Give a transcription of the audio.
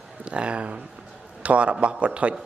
ធម៌របស់ពុទ្ធ